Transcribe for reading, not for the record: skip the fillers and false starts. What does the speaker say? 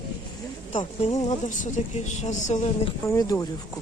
Так, мені треба все-таки зараз зелених помідорів.